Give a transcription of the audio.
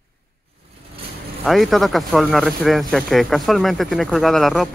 Ahí todo casual, una residencia que casualmente tiene colgada la ropa.